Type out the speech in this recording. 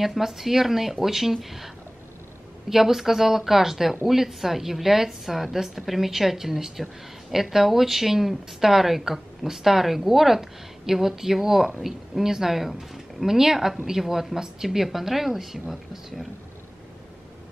Атмосферный, очень, я бы сказала, каждая улица является достопримечательностью. Это очень старый, как старый город, и вот его, не знаю, мне его атмосфера, тебе понравилась его атмосфера?